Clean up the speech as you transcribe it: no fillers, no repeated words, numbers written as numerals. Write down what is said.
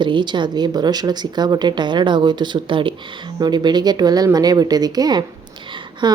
Reach ಆದ್ವಿ. ಬರೋಷ್ಟ್ರೊಳಗೆ ಸಿಕ್ಕಾಪಟ್ಟೆ tired ಆಗೋಯ್ತು ಸುತ್ತಾಡಿ. ನೋಡಿ, ಬೆಳಿಗ್ಗೆ 12ಅಲ್ಲಿ ಮನೆ ಬಿಟ್ಟಿದ್ದಕ್ಕೆ.